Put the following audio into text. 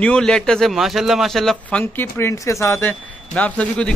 New latest है माशाल्लाह माशाल्लाह, फंकी प्रिंट्स के साथ है। मैं आप सभी को।